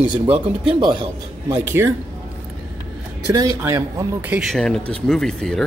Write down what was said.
And welcome to Pinball Help. Mike here. Today I am on location at this movie theater.